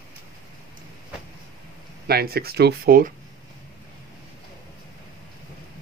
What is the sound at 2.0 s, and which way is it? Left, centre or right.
Speech, right.